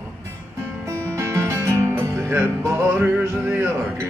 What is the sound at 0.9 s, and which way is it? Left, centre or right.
Music, right.